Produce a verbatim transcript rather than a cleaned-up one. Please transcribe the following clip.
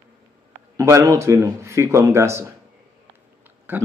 M pral montre nou, fi kòm gason.